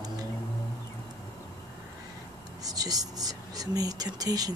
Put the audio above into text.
It's just so many temptations.